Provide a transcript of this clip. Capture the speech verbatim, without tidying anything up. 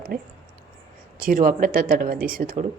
આપણે જીરું આપણે તતડવા દઈશું થોડું.